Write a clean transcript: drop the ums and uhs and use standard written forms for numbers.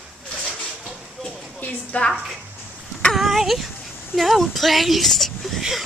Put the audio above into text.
He's back. I know a place.